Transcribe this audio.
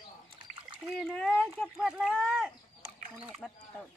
Green ơi, chụp bật lên. Cái này bật.